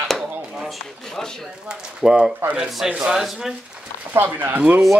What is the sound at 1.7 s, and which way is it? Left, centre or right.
Speech, centre.